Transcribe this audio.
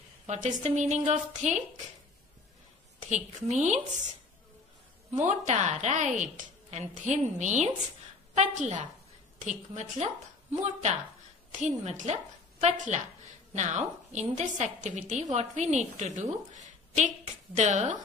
What is the meaning of thick? Thick means mota, right? And thin means patla. Thick matlab mota, thin matlab patla. Now in this activity what we need to do, tick the